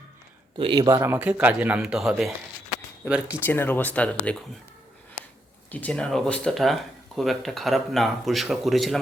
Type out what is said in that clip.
তো এবার আমাকে কাজে নামতে হবে। এবার কিচেনের অবস্থাটা দেখুন। কিচেনের অবস্থাটা খুব একটা খারাপ না, পরিষ্কার করেছিলাম।